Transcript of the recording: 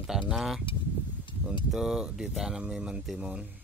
Tanah untuk ditanami mentimun.